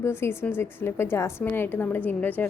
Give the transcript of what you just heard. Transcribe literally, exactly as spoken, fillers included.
Boss season സിക്സിൽ ഇപ്പോൾ ജാസ്മിനായിട്ട് നമ്മുടെ ജിൻഡോ ചേട്ടൻ.